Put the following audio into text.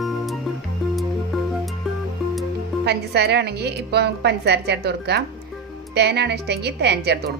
പഞ്ചസാര വേണമെങ്കിൽ ഇപ്പോൾ നമുക്ക് പഞ്ചസാര ചേർത്ത് കൊടുക്കാം. തേനാണ് ഇഷ്ടമെങ്കിൽ തേൻ ചേർത്ത് കൊടുക്കാം.